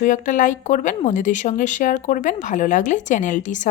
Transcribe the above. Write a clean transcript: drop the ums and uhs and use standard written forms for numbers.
একটা লাইক করবেন, বন্ধুদের সঙ্গে শেয়ার করবেন, ভালো লাগলে চ্যানেলটি।